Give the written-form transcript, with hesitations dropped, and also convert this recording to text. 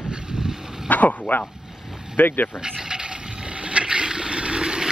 Oh, wow. Big difference.